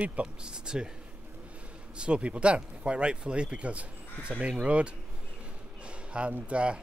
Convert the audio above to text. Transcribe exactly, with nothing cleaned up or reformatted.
Speed bumps to slow people down, quite rightfully, because it's a main road and uh,